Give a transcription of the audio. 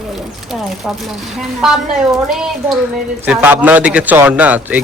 তাই পাবনায় অনেক ধরনের যে পাবনার দিকে চর না।